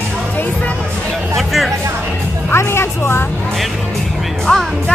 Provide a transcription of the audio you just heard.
Jason? Yeah. What's your? I'm Angela. Angela, good to meet you.